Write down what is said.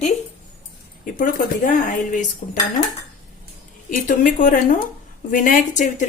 ఇప్పుడు కొద్దిగా ఆయిల్ వేసుకుంటాను. ఈ తుమ్మి కూరను వినాయక చవితి.